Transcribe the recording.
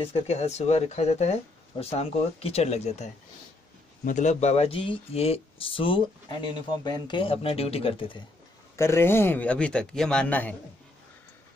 इस करके हर सुबह रखा जाता है और शाम को कीचड़ लग जाता है। मतलब बाबा जी ये शू एंड यूनिफॉर्म पहन के अपना ड्यूटी करते थे, कर रहे हैं अभी तक, ये मानना है।